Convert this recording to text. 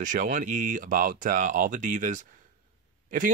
A show on E! About all the divas. If you